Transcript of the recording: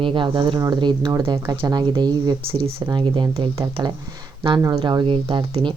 ಮೇಘ ಯಾವುದಾದ್ರೂ ನೋಡಿದ್ರೆ, ಇದು ನೋಡಿದೆ ಅಕ್ಕ, ಚೆನ್ನಾಗಿದೆ, ಈ ವೆಬ್ ಸೀರೀಸ್ ಚೆನ್ನಾಗಿದೆ ಅಂತ ಹೇಳ್ತಾ ಇರ್ತಾಳೆ. ನಾನು ನೋಡಿದ್ರೆ ಅವಳಿಗೆ ಹೇಳ್ತಾ ಇರ್ತೀನಿ.